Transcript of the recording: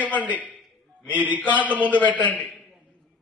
ఇవ్వండి, మీ రికార్డులు ముందు పెట్టండి.